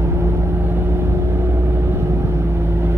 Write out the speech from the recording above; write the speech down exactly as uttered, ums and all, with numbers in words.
(no speech)